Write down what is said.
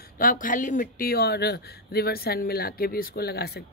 तो आप खाली मिट्टी और रिवर सैंड मिला के भी इसको लगा सकते हैं।